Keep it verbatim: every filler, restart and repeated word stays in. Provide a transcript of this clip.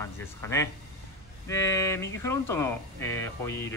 感じですかね。で、右フロントの、えー、ホイール。